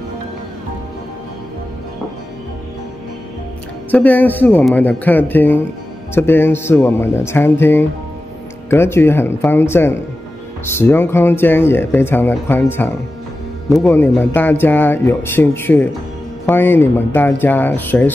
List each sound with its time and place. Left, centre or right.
3.9 s speech: centre